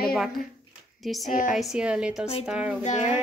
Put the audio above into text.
The back. Do you see? I see a little star over there.